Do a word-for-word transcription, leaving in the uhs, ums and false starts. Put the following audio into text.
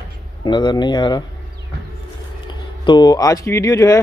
नज़र नहीं आ रहा। तो आज की वीडियो जो है।